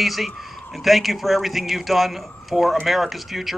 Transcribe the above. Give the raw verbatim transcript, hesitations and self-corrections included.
Easy, and thank you for everything you've done for America's future.